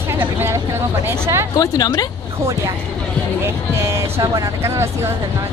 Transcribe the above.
Es la primera vez que vengo con ella. ¿Cómo es tu nombre? Julia. Yo, bueno, Ricardo lo sigo desde el